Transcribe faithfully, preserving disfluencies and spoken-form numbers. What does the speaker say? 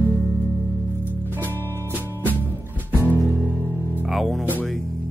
I wanna wait.